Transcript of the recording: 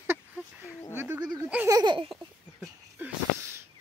गुदु गुदु गुदु।